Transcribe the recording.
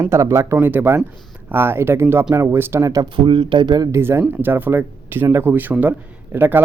তারা ব্ল্যাকটাও নিতে পারেন। এটা কিন্তু আপনার ওয়েস্টার্ন একটা ফুল টাইপের ডিজাইন, যার ফলে ডিজাইনটা খুবই সুন্দর। এটা কালার।